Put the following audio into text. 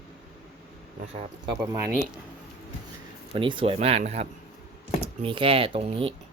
นะครับ ก็ประมาณนี้ ตัวนี้สวยมากนะครับ มีแค่ตรงนี้